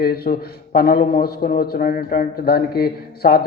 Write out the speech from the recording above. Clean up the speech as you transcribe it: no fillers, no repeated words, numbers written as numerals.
చేయొచ్చు, పనలు మోసుకొని వచ్చునటువంటి దానికి సాధ్యం.